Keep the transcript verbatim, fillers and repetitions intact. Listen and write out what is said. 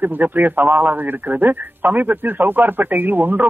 மிகப்பெரிய சவாலாக இருக்கிறது. சமீபத்தில் சவுகார்பேட்டையில் ஒன்று